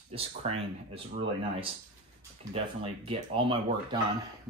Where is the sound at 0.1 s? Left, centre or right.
Centre.